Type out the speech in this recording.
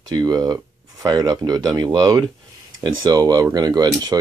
to fire it up into a dummy load. And so we're going to go ahead and show